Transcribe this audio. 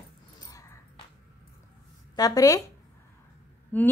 ତାପରେ।